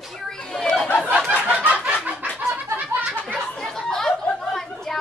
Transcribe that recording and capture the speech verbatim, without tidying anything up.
Period. There's, there's a lot going on down.